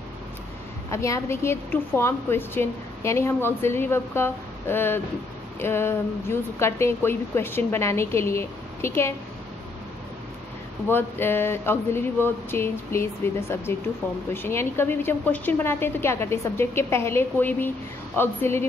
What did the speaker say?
अब यहाँ पे देखिए to form question, यानी हम ऑक्सिलरी वर्ब का यूज़ करते हैं कोई भी क्वेश्चन बनाने के लिए, ठीक है। Verb auxiliary verb change place with the subject to form question, यानी कभी भी जब क्वेश्चन बनाते हैं तो क्या करते हैं, सब्जेक्ट के पहले कोई भी ऑक्सिलरी।